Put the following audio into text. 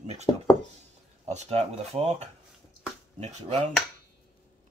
Mixed up. I'll start with a fork, mix it round.